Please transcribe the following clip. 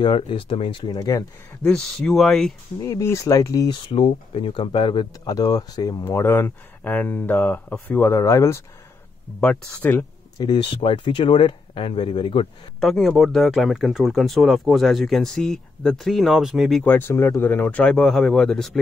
Here is the main screen again. This UI may be slightly slow when you compare with other, say, modern and a few other rivals, but still it is quite feature loaded and very, very good. Talking about the climate control console, of course, as you can see, the three knobs may be quite similar to the Renault Triber. However, the display